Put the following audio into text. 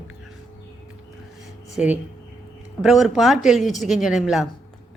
சரி, அப்புறம் ஒரு பாட்டு எழுதி வச்சுருக்கேன்னு சொன்னேன்ல.